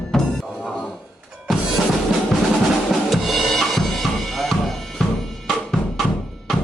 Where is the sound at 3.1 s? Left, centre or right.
Centre.